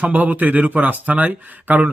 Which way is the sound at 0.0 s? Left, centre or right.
Right.